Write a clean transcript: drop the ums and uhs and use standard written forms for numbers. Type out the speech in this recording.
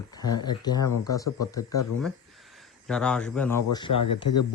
হ্যাঁ, একটি হ্যামক আছে প্রত্যেকটা রুমে। যারা আসবেন অবশ্যই আগে থেকে।